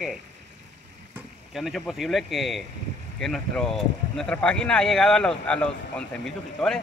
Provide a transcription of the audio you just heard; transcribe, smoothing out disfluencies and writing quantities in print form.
Que han hecho posible que nuestra página ha llegado a los 11,000 suscriptores.